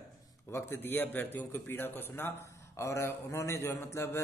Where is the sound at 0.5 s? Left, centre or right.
Left.